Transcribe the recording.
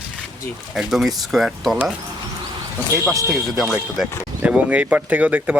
জি। একদম স্কোয়ার তলা। এই পাশ থেকে যদি আমরা একটু দেখি এবং এই পাশ থেকেও দেখতে।